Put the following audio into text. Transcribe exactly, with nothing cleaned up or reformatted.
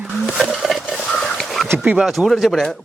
ചിപ്പി ചൂടടിച്ചപ്പോഴേ.